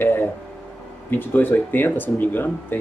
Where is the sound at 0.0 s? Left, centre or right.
Left.